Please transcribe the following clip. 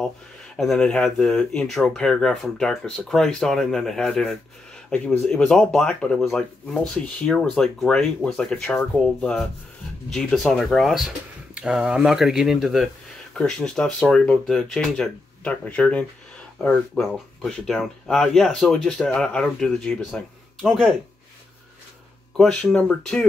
And then it had the intro paragraph from Darkness of Christ on it, and then it had it, like it was all black, but it was like mostly here was like gray with like a charcoal Jeebus on a cross. I'm not going to get into the Christian stuff. Sorry about the change. I tucked my shirt in, or well, push it down. Yeah, so it just I don't do the Jeebus thing. Okay. Question number 2.